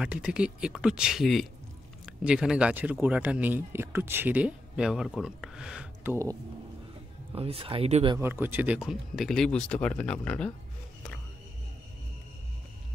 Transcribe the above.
মাটি থেকে একটু ছেড়ে, যেখানে গাছের গোড়াটা নেই একটু ছেড়ে ব্যবহার করুন। তো আমি সাইডে ব্যবহার করছি, দেখুন, দেখলেই বুঝতে পারবেন আপনারা।